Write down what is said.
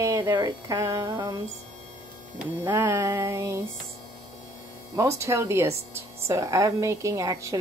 There it comes. Nice. Most healthiest. So I'm making actually.